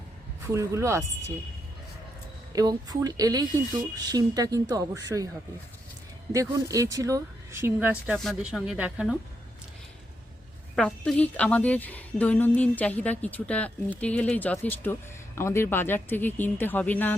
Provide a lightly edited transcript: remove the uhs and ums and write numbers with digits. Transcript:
ফুলগুলো আসছে এবং ফুল এলেই কিন্তু শিমটা কিন্তু অবশ্যই হবে। দেখুন, এই ছিল শিম গাছটা আপনাদের সঙ্গে দেখানো। প্রাত্যহিক আমাদের দৈনন্দিন চাহিদা কিছুটা মিটে গেলেই যথেষ্ট, আমাদের বাজার থেকে কিনতে হবে না।